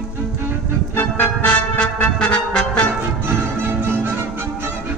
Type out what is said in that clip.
(no speech)